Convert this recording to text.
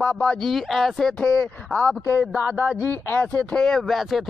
बाबा जी ऐसे थे, आपके दादाजी ऐसे थे, वैसे थे।